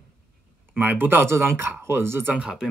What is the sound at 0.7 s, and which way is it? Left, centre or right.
Speech, right.